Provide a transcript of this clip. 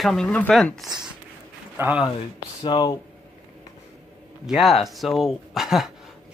Coming events. So.